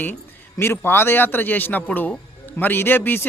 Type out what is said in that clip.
మీరు పాదయాత్ర చేసినప్పుడు మరి ఇదే బీసీ.